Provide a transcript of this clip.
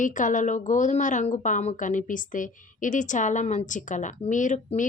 మీ కలలో గోధుమ రంగు పాము కనిపిస్తే ఇది చాలా మంచి కల. మీరు మీ.